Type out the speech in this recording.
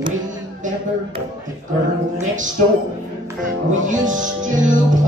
Remember the girl next door? We used to